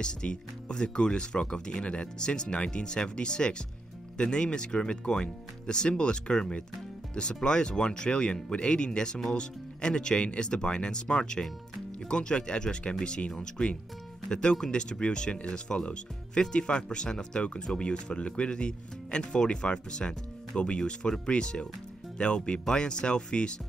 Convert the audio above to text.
Of the coolest frog of the internet since 1976. The name is Kermit Coin, the symbol is Kermit, the supply is 1 trillion with 18 decimals, and the chain is the Binance Smart Chain. Your contract address can be seen on screen. The token distribution is as follows: 55% of tokens will be used for the liquidity and 45% will be used for the pre-sale. There will be buy and sell fees.